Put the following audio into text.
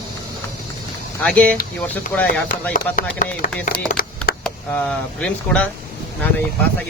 ಹಾಗೆ ಈ ವರ್ಷದ ಕೂಡ 2024ನೇ UPSC prelims ಕೂಡ ನಾನು ಈ ಪಾಸಾಗಿ.